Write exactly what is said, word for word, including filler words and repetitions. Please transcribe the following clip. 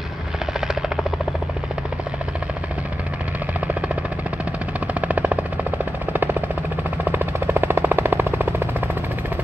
(no speech)